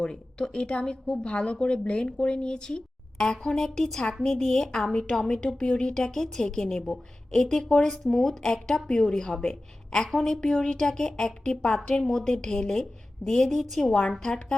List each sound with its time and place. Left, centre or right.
0.0 s a woman's voice: centre
7.9 s a woman's voice: centre
10.1 s a woman's voice: centre
14.2 s a woman's voice: centre